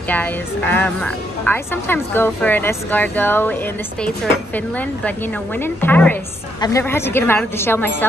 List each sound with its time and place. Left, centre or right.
0.1 s a woman's voice: centre
5.6 s a woman's voice: centre